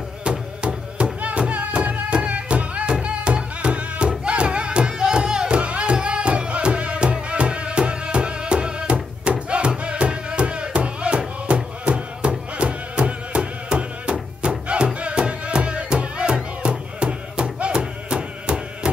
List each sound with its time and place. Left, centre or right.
0.2 s music: right